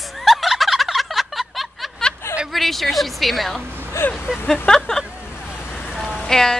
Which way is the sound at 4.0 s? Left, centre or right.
Left.